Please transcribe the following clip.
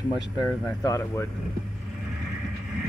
Much better than I thought it would.